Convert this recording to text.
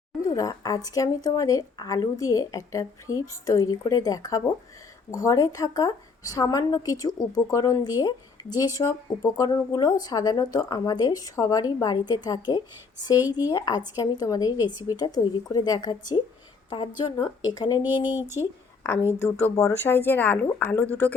বন্ধুরা, আজকে আমি তোমাদের আলু দিয়ে একটা ফ্রিপস তৈরি করে দেখাবো। ঘরে থাকা সামান্য কিছু উপকরণ দিয়ে, যেসব উপকরণগুলো সাধারণত আমাদের সবারই বাড়িতে থাকে, সেই দিয়ে আজকে আমি তোমাদের এই রেসিপিটা তৈরি করে দেখাচ্ছি। তার জন্য এখানে নিয়ে নিয়েছি আমি দুটো বড় সাইজের আলু। আলু দুটোকে